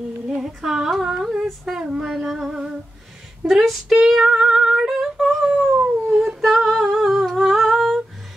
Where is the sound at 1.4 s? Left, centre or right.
Centre.